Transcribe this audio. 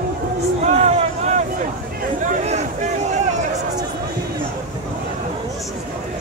Слава нації!